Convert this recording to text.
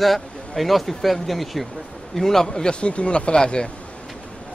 Ai nostri fervidi amici, riassunto in una frase.